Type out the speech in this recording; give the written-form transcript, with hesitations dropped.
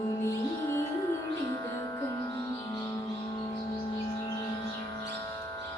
ನೀಡಿದ ಕಣ್ಣು.